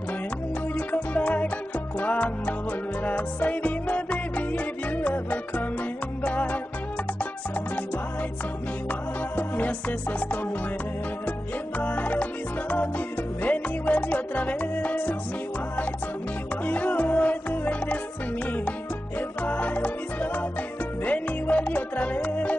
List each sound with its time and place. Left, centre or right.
0.7 s music: left
9.3 s music: left
11.8 s music: left
16.6 s music: left